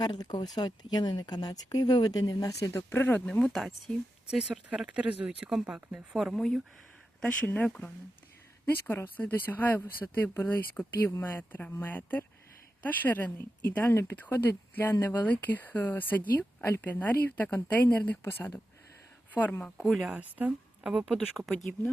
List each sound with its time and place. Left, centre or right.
0.0 s speech: left
2.9 s speech: left
3.4 s speech: centre
4.3 s speech: centre
7.4 s speech: left
8.9 s speech: left
19.7 s speech: centre
20.1 s speech: centre
20.9 s speech: centre